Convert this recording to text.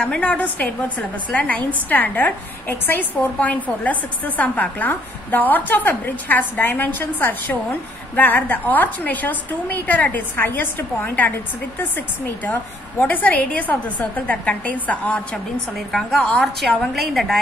Tamil Nadu state board சிலபஸ்ல 9th standard exercise 4.4ல 6th sum பார்க்கலாம். The arch of a bridge has dimensions are shown where the arch measures 2 meter at its highest point and its width is 6 meter. What is the radius of the circle that contains the arch அப்படின்னு சொல்லியிருக்காங்க. Arch அவங்களே இந்த